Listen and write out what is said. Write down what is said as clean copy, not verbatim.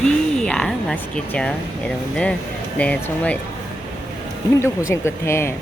아, 맛있겠죠, 여러분들. 네, 정말 힘든 고생 끝에.